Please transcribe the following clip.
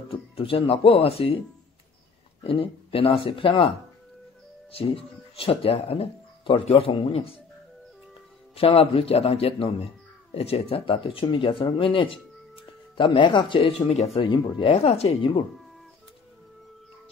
གྲུབ་ཆེན་ནག་པོ་བ་སི་ཨ་ནི་བེ་ནང་སི་ཕྲེང་ང་ཅི་མཆོད་དེ་ཨ་ནི་ཐོར་སྐྱོར་ཐོང་ཉག་ཕྲེང་ང་བྲུ་108 ནོ་མེ། ཨེ་ཅེ་ཙ་ད་ལྟ་ཆུ་མིག་བརྒྱ་རྩ་དངོས་གནས་ཅི། ད་མེ་ཁག་ཅེ་ཆུ་མིག་བརྒྱ་རྩ་ཡིན་པོར་ཡ་ཁག་ཅེ་ཡིན་པོར།